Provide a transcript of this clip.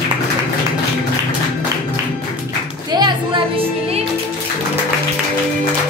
დეა ზურაბიშვილი.